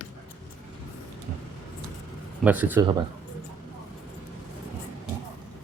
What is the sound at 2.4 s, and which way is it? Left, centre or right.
Speech, centre.